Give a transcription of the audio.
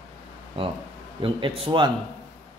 Oh, yung H1.